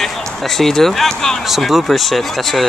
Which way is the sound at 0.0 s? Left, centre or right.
Centre.